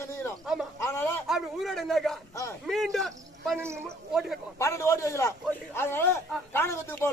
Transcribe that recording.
ஆமா. அதனால அப்படி உயிரோட இருந்தாக்கா மீண்டும் 12 ஓட்டி வைப்போம். 12 ஓட்டி வைக்கலாம். அதனால கானகத்துக்கு போகலாம்.